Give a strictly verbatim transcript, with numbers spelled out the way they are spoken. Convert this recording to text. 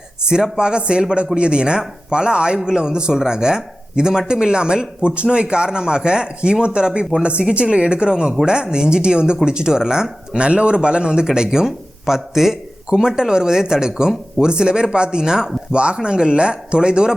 சிறப்பாக செயல்படக்கூடியது என பல ஆய்வுகளை வந்து சொல்கிறாங்க. இது மட்டும் இல்லாமல் புற்றுநோய் காரணமாக ஹீமோதெரப்பி போன்ற சிகிச்சைகளை எடுக்கிறவங்க கூட இந்த இஞ்சி டீயை வந்து குடிச்சிட்டு வரலாம். நல்ல ஒரு பலன் வந்து கிடைக்கும். பத்து, குமட்டல் வருவதை தடுக்கும். ஒரு சில பேர் பார்த்தீங்கன்னா வாகனங்களில் தொலைதூர